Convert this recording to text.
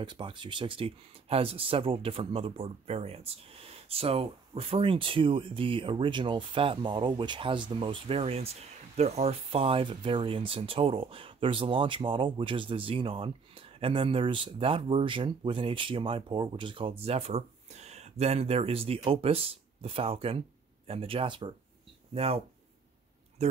Xbox 360 has several different motherboard variants. So, referring to the original FAT model, which has the most variants, there are 5 variants in total. There's the launch model, which is the Xenon, and then there's that version with an HDMI port, which is called Zephyr. Then there is the Opus, the Falcon, and the Jasper. Now, there